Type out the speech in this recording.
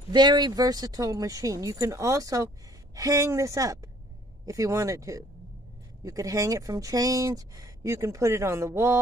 Very versatile machine. You can also hang this up if you wanted to. You could hang it from chains. You can put it on the wall.